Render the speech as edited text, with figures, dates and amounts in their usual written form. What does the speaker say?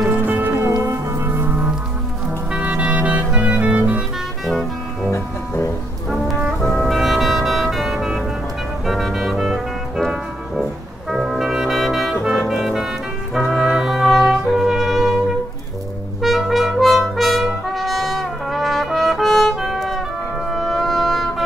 (no speech)